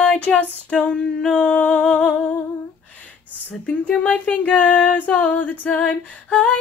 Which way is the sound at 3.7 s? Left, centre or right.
Left.